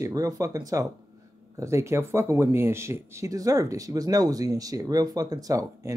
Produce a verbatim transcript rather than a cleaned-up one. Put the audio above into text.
Real fucking talk. Because they kept fucking with me and shit. She deserved it. She was nosy and shit. Real fucking talk. And